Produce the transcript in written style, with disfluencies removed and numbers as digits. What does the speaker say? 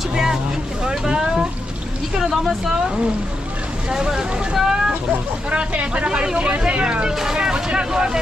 10이야. 얼마? 2kg 넘었어. 자, 이거 들어가세요. 들어가세요.